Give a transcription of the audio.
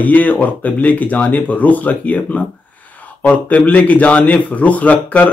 और क़िबले की जानिब रुख रखिए अपना, और क़िबले की जानिब रुख रखकर।